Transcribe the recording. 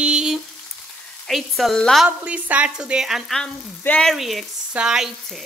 It's a lovely Saturday and I'm very excited.